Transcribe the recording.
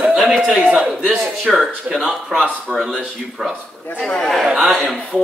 Let me tell you something. This church cannot prosper unless you prosper. That's right. I am for.